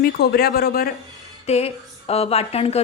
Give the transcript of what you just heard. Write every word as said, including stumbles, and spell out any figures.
मी खोबऱ्याबरोबर ते वाटण.